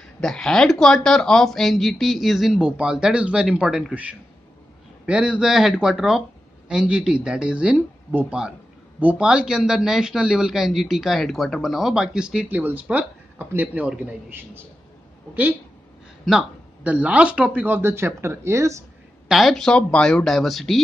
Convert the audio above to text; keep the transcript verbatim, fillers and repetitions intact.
The headquarter of N G T is in Bhopal. That is very important question. Where is the headquarter of N G T? That is in Bhopal. Bhopal के अंदर national level का N G T का headquarter बना हुआ, बाकी state levels पर अपने अपने organisation है। Okay, now the last topic of the chapter is types of biodiversity.